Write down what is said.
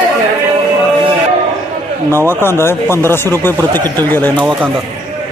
नवा कांदा आहे, 1500 रुपये प्रति क्विंटल गेला आहे नवा कांदा.